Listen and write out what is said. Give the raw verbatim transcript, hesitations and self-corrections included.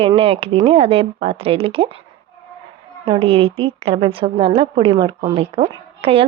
ಎಣ್ಣೆ ಹಾಕಿದ್ದೀನಿ ಅದೇ ಪಾತ್ರೆಯಲ್ಲಿಗೆ. ನೋಡಿ, ಈ ರೀತಿ ಕರಿಬೇವಿನ ಸೊಪ್ಪನ್ನೆಲ್ಲ ಪುಡಿ ಮಾಡ್ಕೊಬೇಕು ಕೈಯಲ್ಲಿ.